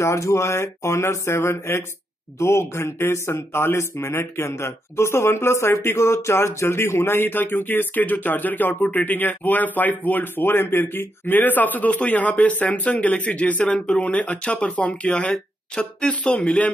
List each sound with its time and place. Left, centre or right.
0.0 s speech: left; by 13.7 s centre
13.7 s speech: centre
14.0 s speech: centre